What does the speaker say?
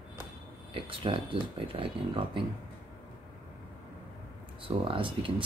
Extract this by dragging and dropping. So as we can